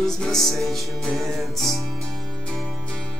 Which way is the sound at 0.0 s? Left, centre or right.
Centre.